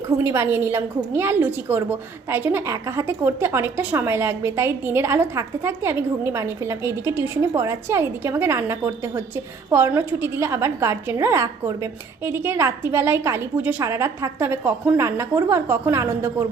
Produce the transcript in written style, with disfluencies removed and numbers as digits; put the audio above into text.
ঘুগনি বানিয়ে নিলাম, ঘুগনি আর লুচি করব, তাই জন্য একা হাতে করতে অনেকটা সময় লাগবে, তাই দিনের আলো থাকতে থাকতে আমি ঘুগনি বানিয়ে ফেললাম। এইদিকে টিউশনি পড়াচ্ছি আর এদিকে আমাকে রান্না করতে হচ্ছে। পড়ানোর ছুটি দিলে আবার গার্জেনরা রাগ করবে। এদিকে রাত্রিবেলায় কালী পুজো, সারা রাত থাকতে হবে, কখন রান্না করবো আর কখন আনন্দ করব।